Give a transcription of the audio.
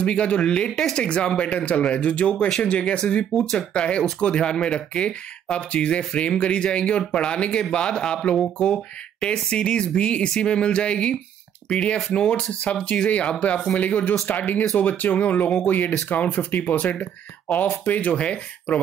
का जो latest exam pattern चल रहा है, जो क्वेश्चन JKSSB पूछ सकता है उसको ध्यान में रख के अब चीजें फ्रेम करी जाएंगी। और पढ़ाने के बाद आप लोगों को टेस्ट सीरीज भी इसी में मिल जाएगी, पीडीएफ नोट्स, सब चीजें यहाँ पे आपको मिलेगी। और जो स्टार्टिंग के 100 बच्चे होंगे उन लोगों को ये डिस्काउंट 50% ऑफ पे जो है प्रोवाइड।